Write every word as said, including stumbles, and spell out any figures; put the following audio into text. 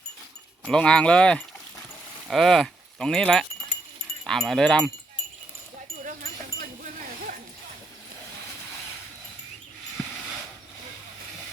ลงอ่างเลย เออ ตรงนี้แหละ ตามมาเลยดำ